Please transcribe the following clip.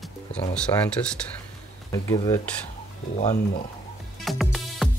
Because I'm a scientist. I give it 1 mil.